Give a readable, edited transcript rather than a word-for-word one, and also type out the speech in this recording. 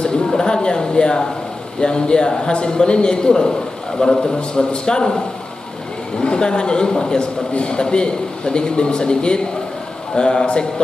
Padahal yang dia hasil panennya itu baru 100 karung. Itu kan hanya infak ya seperti itu. Tapi sedikit demi sedikit sektor.